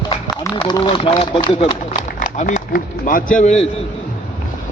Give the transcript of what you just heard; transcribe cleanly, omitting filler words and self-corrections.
आम्ही बरोबर शाळा बंद करू. आम्ही मागच्या वेळेस.